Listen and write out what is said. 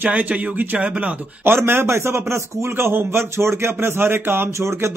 चाय चाहिए होगी, चाय बना दो। और मैं भाई साहब अपना स्कूल का होमवर्क छोड़ के, अपने सारे काम छोड़ के।